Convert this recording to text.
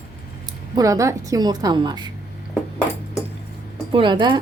Burada 2 yumurtam var. Burada.